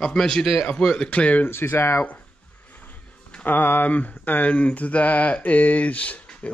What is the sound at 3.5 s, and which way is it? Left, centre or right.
Speech, left.